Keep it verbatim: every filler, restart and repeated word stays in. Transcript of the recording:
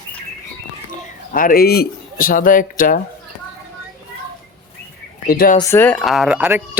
আর এই সাদা একটা এটা আছে, আর আরেকটা।